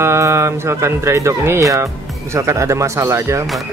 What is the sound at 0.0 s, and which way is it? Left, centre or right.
Speech, right.